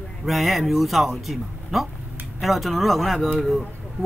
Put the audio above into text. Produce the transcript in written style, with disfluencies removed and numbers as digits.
RAM ရဲ့အမျိုးအစားကိုကြည့်မှာနော်။အဲ့တော့ကျွန်တော်တို့ကခုနပြောသလို